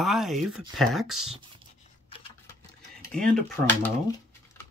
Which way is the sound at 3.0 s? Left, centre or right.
Centre.